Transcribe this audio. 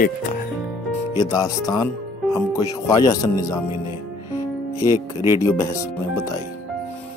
देखता है। ये दास्तान हमको ख्वाजा हसन निज़ामी ने एक रेडियो बहस में बताई।